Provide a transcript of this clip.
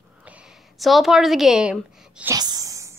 It's all part of the game. Yes!